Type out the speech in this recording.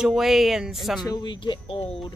Joy and some... Until we get old.